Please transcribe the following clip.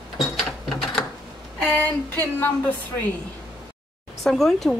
And pin number 3. So I'm going to